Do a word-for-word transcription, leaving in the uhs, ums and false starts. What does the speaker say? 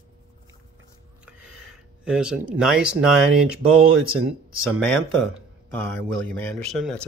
There's a nice nine inch bowl. It's in Samantha by William Anderson. That's